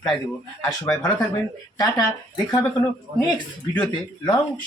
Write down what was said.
Reply দেবো। আর সবাই ভালো থাকবেন, টাটা, দেখা হবে কোনো নেক্সট ভিডিওতে লং।